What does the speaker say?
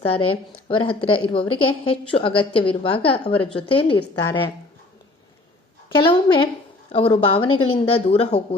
ಅವರ ಹತ್ತಿರ ಇರುವವರಿಗೆ ಹೆಚ್ಚು ಅಗತ್ಯವಿರುವಾಗ ಅವರ ಜೊತೆಯಲ್ಲಿ ಇರ್ತಾರೆ. ಕೆಲವೊಮ್ಮೆ ಅವರು ಭಾವನೆಗಳಿಂದ ದೂರ ಹೋಗುವುದು.